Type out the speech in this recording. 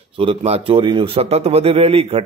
સુરતમાં ચોરીની સતત વધી રહેલી ઘટના.